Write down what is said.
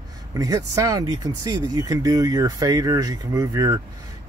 When you hit sound, you can see that you can do your faders, you can move your